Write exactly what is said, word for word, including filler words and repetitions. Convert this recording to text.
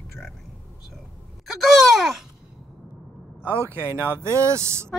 Driving. So. Caw-caw! Okay, now this.